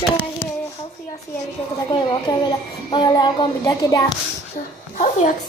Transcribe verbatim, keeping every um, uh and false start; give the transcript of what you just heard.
Right here, hopefully y'all see everything because I go ahead and walk over there. I'm gonna be ducking down. So hopefully y'all can.